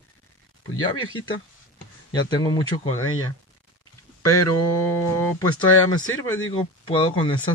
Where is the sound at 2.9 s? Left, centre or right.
Left.